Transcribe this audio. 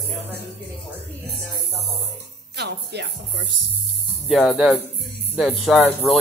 Now that he's getting more peace, now he's up all night. Oh, yeah, of course. Yeah, that shot really.